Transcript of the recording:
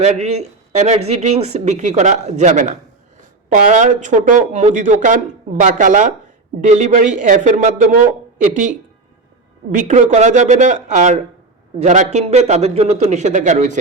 Energy drinks বিক্রি করা যাবে না। পাড়ার ছোট মুদি দোকান, বাকালা, ডেলিভারি অ্যাপের মাধ্যমেও এটি বিক্রয় করা যাবে না। আর যারা কিনবে তাদের জন্য তো নিষেধাজ্ঞা রয়েছে।